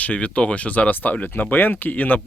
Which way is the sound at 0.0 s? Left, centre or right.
Left.